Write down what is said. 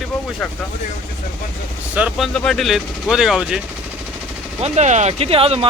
बघू शकता. सरपंच पाटील आहेत गोदेगावचे. कोणता किती अजून?